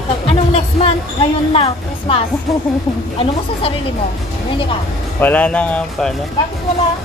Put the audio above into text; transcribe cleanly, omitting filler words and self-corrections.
Anong next month? Ngayon na, Christmas. Ano mo sa sarili mo? Hindi ka. Wala na nga pa, no? Bakit wala?